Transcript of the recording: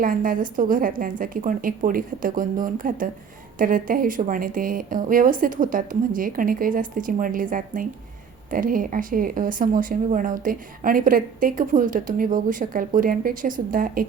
अंदाज असतो घरातल्यांचा की कोण एक पोळी खातं, कोण दोन खातं, तर त्या हिशोबाने ते व्यवस्थित होतात, म्हणजे कणिकही जास्त चिमडली जात नाही. तर हे असे समोसे मी बनवते आणि प्रत्येक फुलतं तुम्ही बघू शकाल पुऱ्यांपेक्षासुद्धा एक.